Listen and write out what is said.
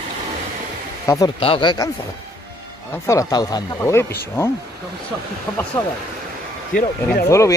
Está soltado, ¿qué canzola? Canzola está usando hoy, pichón. ¿Qué ha pasado ahí? Quiero, el anzuelo.